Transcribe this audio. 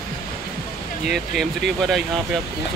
ये Thames river है, यहाँ पे आप क्रूज।